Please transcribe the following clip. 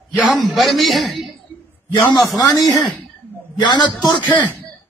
یا ہم برمی ہیں، یا ہم افغانی ہیں، یا نہ ترک ہیں۔